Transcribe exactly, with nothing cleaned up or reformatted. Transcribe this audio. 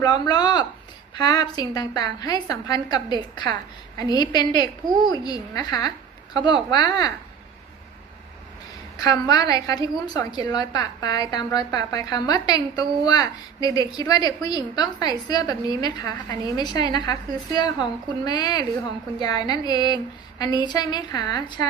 ล้อมรอบ ภาพสิ่งต่างๆ ให้สัมพันธ์กับเด็กค่ะ อันนี้เป็นเด็กผู้หญิงนะคะ เขาบอกว่า คำว่าอะไรคะที่กุ้มสอนเขียนรอยปะไปตามรอยปะไปคำว่าแต่งตัว เด็กๆคิดว่าเด็กผู้หญิงต้องใส่เสื้อแบบนี้ไหมคะ อันนี้ไม่ใช่นะคะ คือเสื้อของคุณแม่หรือของคุณยายนั่นเอง อันนี้ใช่ไหมคะใช่